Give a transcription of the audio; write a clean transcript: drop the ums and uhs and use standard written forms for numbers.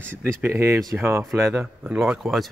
This bit here is your half leather, and likewise